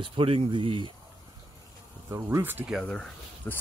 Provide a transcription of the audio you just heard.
Is putting the roof together. The